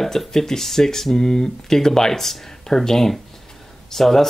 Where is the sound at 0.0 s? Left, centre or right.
Centre.